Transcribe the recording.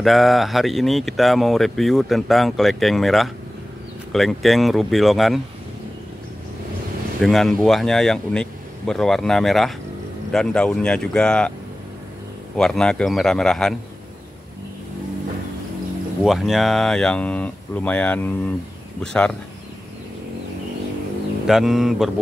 Pada hari ini kita mau review tentang kelengkeng merah, kelengkeng ruby longan dengan buahnya yang unik berwarna merah dan daunnya juga warna kemerah-merahan. Buahnya yang lumayan besar dan berbuah.